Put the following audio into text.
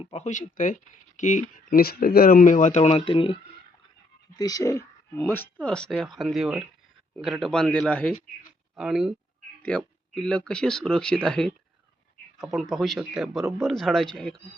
पाहू शकताय की निसर्गरम्य वातावरणात त्यांनी अतिशय मस्त असं या फांदीवर घरटं बांधलेलं आहे आणि त्या पिल्लं कशी सुरक्षित आहेत आपण पाहू शकताय. बरोबर झाडाच्या एक.